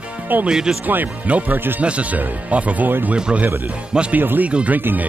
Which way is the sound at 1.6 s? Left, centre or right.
Right.